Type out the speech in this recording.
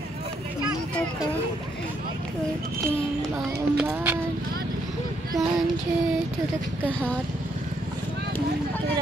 1, 2, 3, 1, 2, 2, 1.